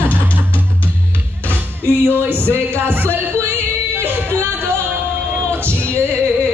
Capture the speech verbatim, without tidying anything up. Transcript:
Y hoy se casó el Huitlacoche.